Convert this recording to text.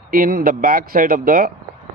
In the back side of the